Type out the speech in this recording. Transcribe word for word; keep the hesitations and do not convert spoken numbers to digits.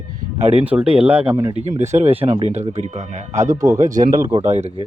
அப்படின்னு சொல்லிட்டு எல்லா கம்யூனிட்டிக்கும் ரிசர்வேஷன் அப்படின்றது பிரிப்பாங்க. அது போக ஜென்ரல் கோட்டா இருக்குது.